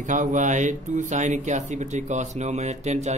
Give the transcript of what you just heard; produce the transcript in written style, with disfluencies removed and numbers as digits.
लिखा हुआ है 2 साइन 81 बटे cos 9 minus tan 40।